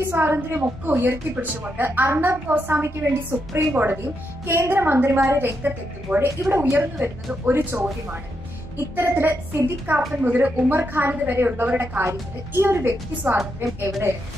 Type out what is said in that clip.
സ്വാതന്ത്ര്യം ഒക്കെ ഉയർത്തിപ്പിടിച്ചുകൊണ്ട് അർണബ് ഗോസ്വാമിക്ക് വേണ്ടി സുപ്രീം കോടതിയും കേന്ദ്രമന്ത്രിമാരെ രംഗത്തെത്തുമ്പോൾ ഇവിടെ ഉയർന്നു വരുന്നത് ഒരു ചോദ്യമാണ്. ഇത്തരത്തില് സിദ്ദിഖ് കാപ്പൻ മുതൽ ഉമർ ഖാലിദ് വരെയുള്ളവരുടെ കാര്യത്തിൽ ഈ ഒരു വ്യക്തി സ്വാതന്ത്ര്യം എവിടെയാണ്?